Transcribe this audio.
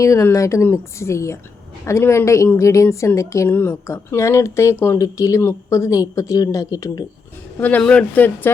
ഇത് നന്നായിട്ടൊന്ന് മിക്സ് ചെയ്യുക. അതിന് വേണ്ട ഇൻഗ്രീഡിയൻസ് എന്തൊക്കെയാണെന്ന് നോക്കാം. ഞാനെടുത്ത ഈ ക്വാണ്ടിറ്റിയിൽ 30 നെയ്പ്പത്തിരി ഉണ്ടാക്കിയിട്ടുണ്ട്. അപ്പോൾ നമ്മളെടുത്ത് വെച്ച